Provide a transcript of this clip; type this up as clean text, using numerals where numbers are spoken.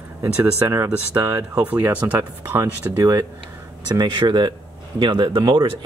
into the center of the stud. Hopefully you have some type of punch to do it, to make sure that, you know, the motor's